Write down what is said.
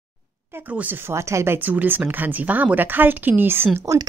Der große Vorteil bei Zoodles, man kann sie warm oder kalt genießen und